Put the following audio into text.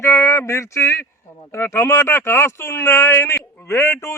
మిర్చి, టమాటా కాస్తున్నాయని వేటు.